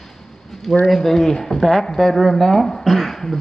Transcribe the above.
We're in the back bedroom now. The